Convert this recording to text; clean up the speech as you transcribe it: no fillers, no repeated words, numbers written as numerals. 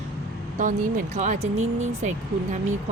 ตอนนี้เหมือนเขาอาจจะนิ่งๆใส่คุณนะมี